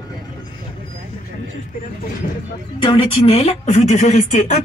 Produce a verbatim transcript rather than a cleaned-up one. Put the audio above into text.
Dans le tunnel, vous devez rester un.